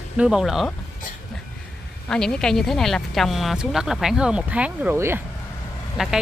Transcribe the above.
Nuôi bầu lỡ. Những cái cây như thế này là trồng xuống đất là khoảng hơn 1 tháng rưỡi là cây.